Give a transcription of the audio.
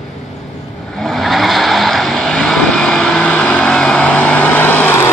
(no speech)